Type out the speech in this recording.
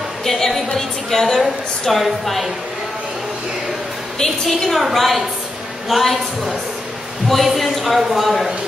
Get everybody together, start a fight. They've taken our rights, lied to us, poisoned our water.